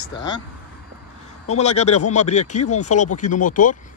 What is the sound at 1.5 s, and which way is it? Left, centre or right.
Speech, centre.